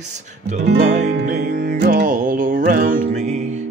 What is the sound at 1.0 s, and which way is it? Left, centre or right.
Music, right.